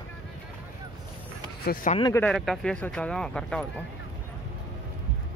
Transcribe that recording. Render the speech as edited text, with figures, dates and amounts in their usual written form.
So சன்னுக்கு டைரெக்டாக face வச்சா தான் கரெக்டாக இருக்கும்.